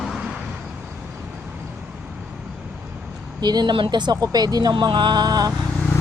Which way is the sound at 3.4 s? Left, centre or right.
Right.